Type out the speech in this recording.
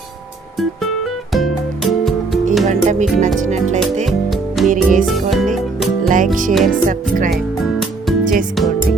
ఈ వంట మీకు నచ్చినట్లయితే మీరు చేసుకోండి. Like, share, subscribe చేసుకోండి.